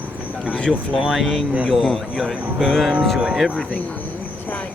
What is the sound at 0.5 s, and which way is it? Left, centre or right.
Speech, centre.